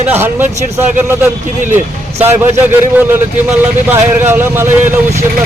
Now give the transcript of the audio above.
हनुमंत क्षीरसागरला धमकी दिली, साहेबाच्या घरी बोलवलं, ती मला मी बाहेर गावला, मला यायला उशीर.